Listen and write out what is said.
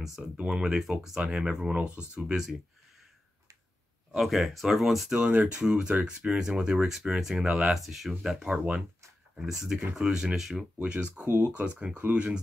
So the one where they focused on him, everyone else was too busy. Okay, so everyone's still in their tubes. They're experiencing what they were experiencing in that last issue, that part one. And this is the conclusion issue, which is cool because conclusions